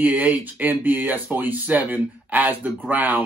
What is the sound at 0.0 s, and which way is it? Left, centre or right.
Speech, right.